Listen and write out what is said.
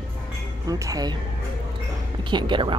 Okay. I can't get around.